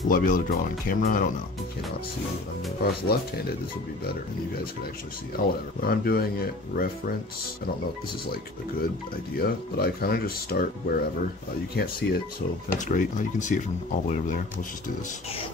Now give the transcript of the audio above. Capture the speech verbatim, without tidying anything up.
Will I be able to draw it on camera? I don't know. You cannot see what I'm doing. If I was left-handed, this would be better, and you guys could actually see. Oh, whatever. When I'm doing it reference, I don't know if this is like a good idea, but I kind of just start wherever. Uh, you can't see it, so that's great. Uh, you can see it from all the way over there. Let's just do this.